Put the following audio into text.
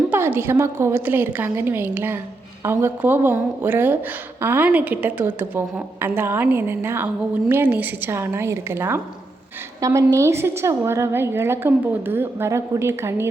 ரொம்ப அதிகமாக கோபத்தில் இருக்காங்கன்னு வைங்களேன், அவங்க கோபம் ஒரு ஆணுக்கிட்ட தோற்று போகும். அந்த ஆண் என்னென்னா அவங்க உண்மையாக நேசித்த ஆணாக இருக்கலாம். நம்ம நேசித்த உறவை இழக்கும்போது வரக்கூடிய கண்ணீர்.